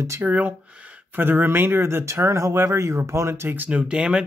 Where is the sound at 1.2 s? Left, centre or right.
Right.